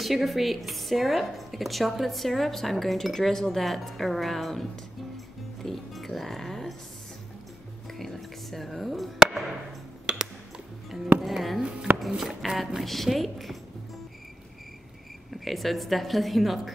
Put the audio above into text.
Sugar-free syrup, like a chocolate syrup. So I'm going to drizzle that around the glass. Okay, like so. And then I'm going to add my shake. Okay, so it's definitely not